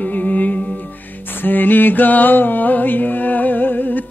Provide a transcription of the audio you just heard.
Seni gayet.